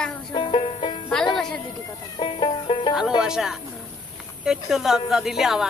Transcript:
শোনো, ভালোবাসার দুটি কথা। ভালোবাসা, একটু লজ্জা দিলে আবার।